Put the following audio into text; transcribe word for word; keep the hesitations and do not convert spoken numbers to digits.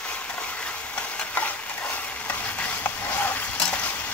(no speech)